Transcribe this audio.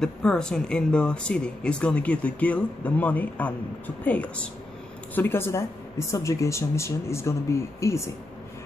The person in the city is gonna give the guild the money and to pay us. So because of that, the subjugation mission is gonna be easy.